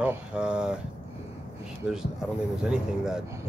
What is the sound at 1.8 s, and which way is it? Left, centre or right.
Speech, centre.